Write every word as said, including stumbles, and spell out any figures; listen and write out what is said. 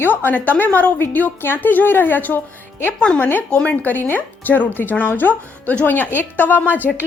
અને તમે મારો વિડીયો ક્યાંથી જોઈ રહ્યા છો એ પણ મને કોમેન્ટ કરીને જરૂરથી જણાવજો. તો જો અહીંયા એક તવામાં જેટલી